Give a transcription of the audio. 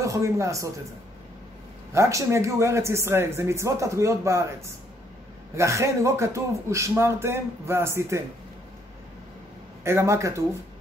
יכולים לעשות את זה. רק כשהם יגיעו לארץ ישראל, זה מצוות התלויות בארץ. לכן לא כתוב ושמרתם ועשיתם. אלא מה כתוב?